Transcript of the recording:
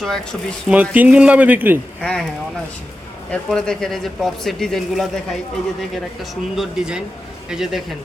120, মানে 3 গুণ লাভে বিক্রি। হ্যাঁ হ্যাঁ, অনায়াসে। এরপরে দেখেন এই যে টপসের ডিজাইনগুলো দেখাই। এই যে দেখেন একটা সুন্দর ডিজাইন, এই যে দেখেন।